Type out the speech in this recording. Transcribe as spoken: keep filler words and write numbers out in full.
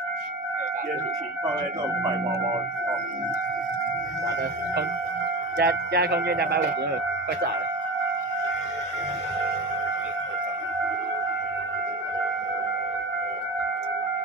烟停放在这种快包包的时候，我的空加加空间两百五十二，快炸了。